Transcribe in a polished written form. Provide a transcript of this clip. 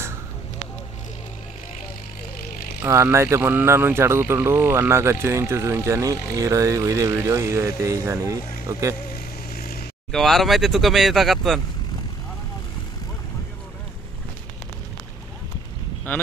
అన్న అయితే మొన్న నుంచి అడుగుతుండు, అన్నాక చూపించు చూపించని. ఈరోజు ఇదే వీడియో ఇదైతే చేశాను ఇది. ఓకే, ఇంకా వారం అయితే తుకమే తగత్తాను.